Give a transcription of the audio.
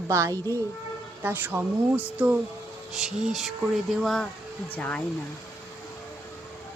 বাইরে তা সমস্ত শেষ করে দেওয়া যায় না।